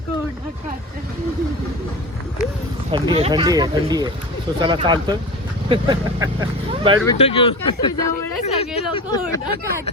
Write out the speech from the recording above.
थंडी आहे, थंडी आहे, थंडी आहे. सो चला, चालतं बॅडमिंटन घेऊन. तुझ्यामुळे सगळे लोक हुरडा.